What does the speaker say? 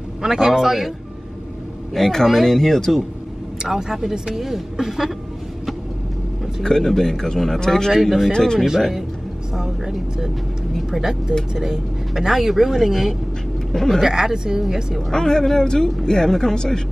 When I came and saw you? And coming in here too. I was happy to see you. Couldn't have been, because when I text you, you ain't text me back. So I was ready to be productive today. But now you're ruining it with your attitude. Yes, you are. I don't have an attitude. We having a conversation.